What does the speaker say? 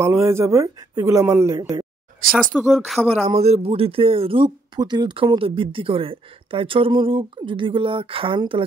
ভালো হয়ে যাবে এগুলা মানলে। স্বাস্থ্যকর খাবার আমাদের বডিতে রোগ প্রতিরোধ ক্ষমতা বৃদ্ধি করে। তাই চর্মরোগ যদি এগুলা খান তাহলে।